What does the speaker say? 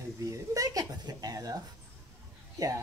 Weer. Maar ik heb het geërfd. Ja.